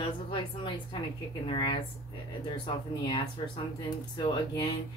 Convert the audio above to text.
Does look like somebody's kind of kicking their ass, their self in the ass or something. So again,